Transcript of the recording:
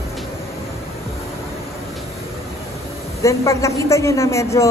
Then pag nakita nyo na medyo